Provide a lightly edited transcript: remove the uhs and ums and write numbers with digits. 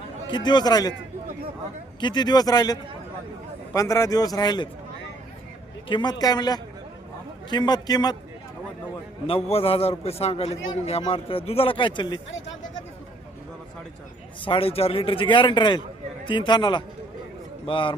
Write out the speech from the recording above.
किती दिवस राहिलेत? किती दिवस राहिलेत? 15 दिवस राहिलेत. किंमत काय म्हणल्या? किंमत, किंमत 90,000 रुपये सांगायलेत. बघून घ्या मारतोय. दुधाला काय चालली? 4.5 लिटरची गॅरंटी राहील तीन थानाला. बर.